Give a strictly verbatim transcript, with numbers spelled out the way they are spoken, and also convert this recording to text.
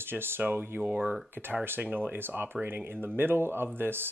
Just so your guitar signal is operating in the middle of this.